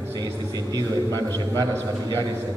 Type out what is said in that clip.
En este sentido, hermanos y hermanas, familiares.